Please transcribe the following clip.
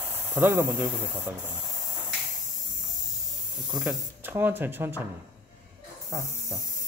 바닥에다 먼저 해보세요. 바닥에다. 그렇게 천천히 천천히. 자, 자.